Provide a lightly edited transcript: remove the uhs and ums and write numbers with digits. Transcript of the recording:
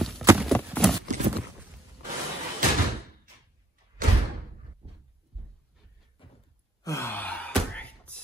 All right.